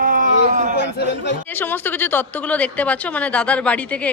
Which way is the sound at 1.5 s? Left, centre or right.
Centre.